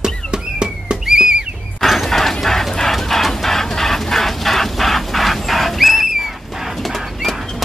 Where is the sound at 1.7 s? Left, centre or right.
Centre.